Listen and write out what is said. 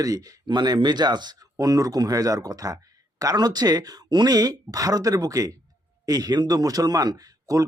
মানে মেজাজ অন্যরকম হয়ে যাওয়ার কথা। কারণ হচ্ছে উনি ভারতের বুকে এই হিন্দু মুসলমান।